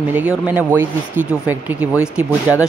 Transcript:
मिलेगी। और मैंने वॉइस इसकी जो फैक्ट्री की वॉइस थी बहुत ज़्यादा।